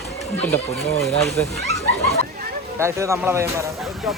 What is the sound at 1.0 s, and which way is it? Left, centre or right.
Speech, centre.